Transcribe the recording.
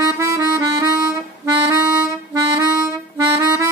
(no speech)